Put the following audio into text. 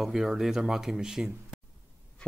Of your laser marking machine.